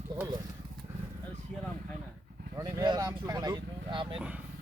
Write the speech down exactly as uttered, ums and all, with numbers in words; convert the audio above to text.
হলো। আরে শিয়াল আম খায় না। রনি ভাই কিছু বলুক। আমের।